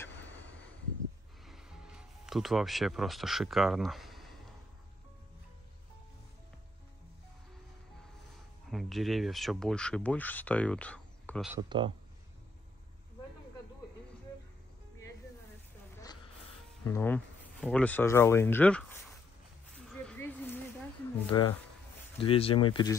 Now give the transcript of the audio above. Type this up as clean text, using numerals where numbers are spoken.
Тут вообще просто шикарно. Деревья все больше и больше встают. Красота. В этом году инжир медленно растет, да? Ну, Оля сажала инжир. Уже две зимы, да, зимой? Да. Две зимы.